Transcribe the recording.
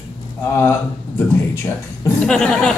The paycheck.